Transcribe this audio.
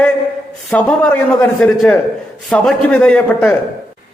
സഭ പറയുന്നതനുസരിച്ച് സഭയ്ക്ക് വിധേയപ്പെട്ട്.